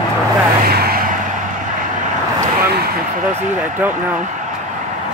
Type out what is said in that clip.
With that. And for those of you that don't know,